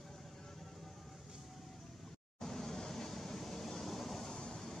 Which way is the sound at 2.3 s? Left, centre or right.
Centre.